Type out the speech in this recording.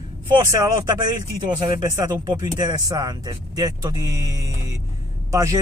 Forse la lotta per il titolo sarebbe stata un po' più interessante, detto di Page.